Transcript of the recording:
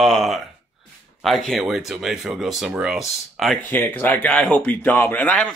I can't wait till Mayfield goes somewhere else. I can't, because I hope he dominates. And I have a